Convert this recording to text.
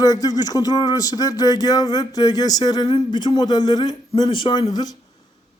Reaktif güç kontrol rölesi de RGA ve RGSR'nin bütün modelleri menüsü aynıdır.